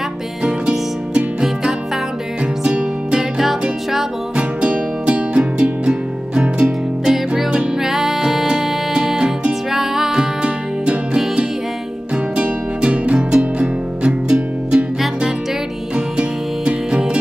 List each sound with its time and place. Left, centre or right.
0.4 s music: centre
4.4 s music: centre
7.1 s music: centre
16.2 s music: centre